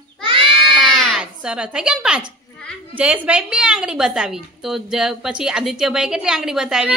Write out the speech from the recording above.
5. સરસ, થઈ ગયા ને 5? જયેશભાઈ બે આંગળી બતાવી, તો પછી આદિત્યભાઈ કેટલી આંગળી બતાવી?